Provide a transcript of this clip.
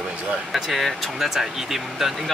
平時都係。架車重得滯，2.5噸，應該。